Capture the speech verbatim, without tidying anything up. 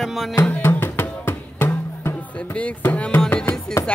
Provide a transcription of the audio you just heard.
Ceremony. It's a big ceremony. This is.